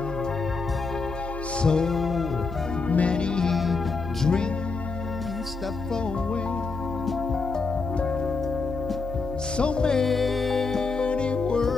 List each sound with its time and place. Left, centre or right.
1.6 s music: centre
2.0 s music: centre
2.9 s music: left
3.5 s music: centre
4.2 s music: centre
9.6 s music: centre
10.0 s music: centre
11.1 s music: left